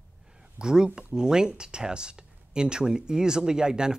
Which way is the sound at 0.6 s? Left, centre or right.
Centre.